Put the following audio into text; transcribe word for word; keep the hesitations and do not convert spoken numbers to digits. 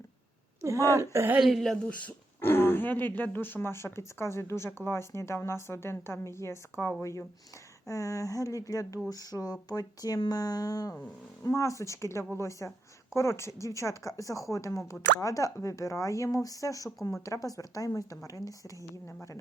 Ма- Гелі для душу. О, гелі для душу Маша підказує, дуже класні. Да, у нас один там є з кавою. Е, Гелі для душу, потім е, масочки для волосся. Коротше, дівчатка, заходимо, буду рада, вибираємо все, що кому треба, звертаємось до Марини Сергіївни. Марина.